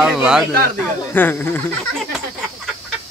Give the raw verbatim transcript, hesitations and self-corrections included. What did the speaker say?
Vomitar, dígale.